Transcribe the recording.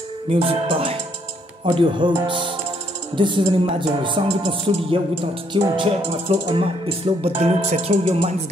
Music by Audio Hooks. This is an imaginary song with no studio, without a tune. Check my flow, I might be slow, but the looks I throw your mind is.